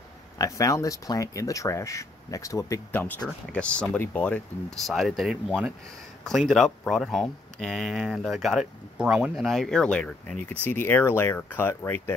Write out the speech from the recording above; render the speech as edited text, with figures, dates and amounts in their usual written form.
I found this plant in the trash next to a big dumpster. I guess somebody bought it and decided they didn't want it. Cleaned it up, brought it home, and got it growing, and I air layered. And you can see the air layer cut right there.